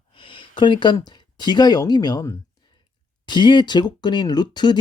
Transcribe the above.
그러니까 d가 0이면 d의 제곱근인 루트.